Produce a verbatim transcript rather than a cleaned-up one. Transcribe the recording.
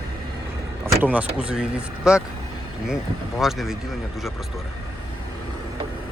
Авто в нас в кузові ліфтбек, тому багажне відділення дуже просторе.